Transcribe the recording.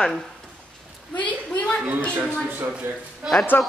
We want Ooh, sensitive subject. That's okay.